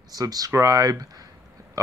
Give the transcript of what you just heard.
Subscribe.